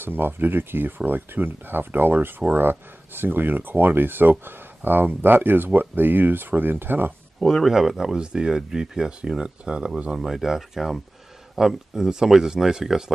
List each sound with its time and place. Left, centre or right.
0.0 s speech: right
7.3 s speech: centre
10.2 s speech: centre